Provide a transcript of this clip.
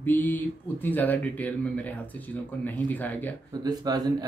भी उतनी ज़्यादा डिटेल में मेरे ख्याल से चीज़ों को नहीं दिखाया गया। So this was an